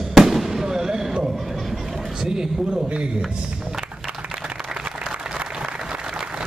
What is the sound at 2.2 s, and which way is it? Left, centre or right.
Speech, centre.